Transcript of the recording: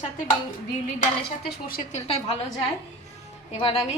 সাথে বিউলির ডালের সাথে সর্ষের তেলটাই ভালো যায়। এবার আমি